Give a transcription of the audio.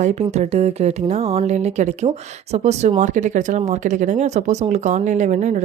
Piping thread கேட்டிங்கன்னா ஆன்லைன்லேயே கிடைக்கும். சப்போஸ் மார்க்கெட்லேயே கிடைச்சாலும் மார்க்கெட்லேயே கிடைங்க. சப்போஸ் உங்களுக்கு ஆன்லைனில் வேணால் என்னோட.